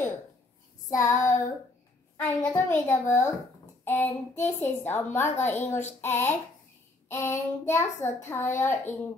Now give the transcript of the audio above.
So I'm gonna read the book, and this is a Margot English egg, and there's a tire in.